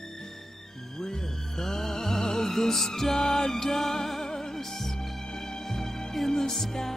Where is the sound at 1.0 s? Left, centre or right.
Centre.